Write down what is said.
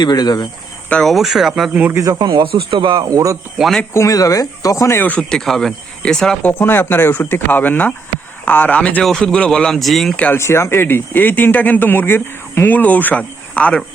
বেড়ে যাবে। তাই অবশ্যই আপনার মুরগি যখন অসুস্থ বা ওরত অনেক কমে যাবে তখন এই ওষুধটি খাওয়াবেন, এছাড়া কখনোই আপনারা এই ওষুধটি খাওয়াবেন না। আর আমি যে ওষুধগুলো বললাম, জিঙ্ক, ক্যালসিয়াম, এডি, এই তিনটা কিন্তু মুরগির মূল ঔষধ। আর